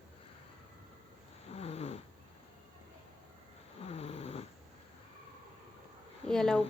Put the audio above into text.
याला.